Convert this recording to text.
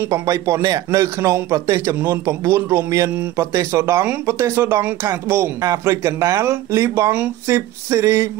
8000 នាក់ នៅក្នុងប្រទេសចំនួន9 រួមមានប្រទេសសូដង់ ប្រទេសសូដង់ខាងត្បូង អាហ្វ្រិកកណ្ដាល លីបង់ ស៊ីប ស៊ីរី។